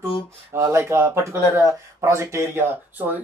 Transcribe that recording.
to like a particular project area. So